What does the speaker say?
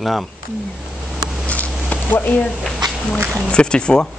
Nam. What year? 54.